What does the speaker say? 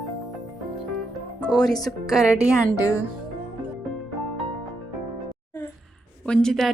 ಕೋರಿ ಸುಕ್ಕ ready and. ಒಂಜಿ.